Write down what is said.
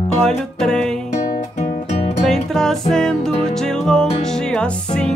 Olha o trem, vem trazendo de longe assim.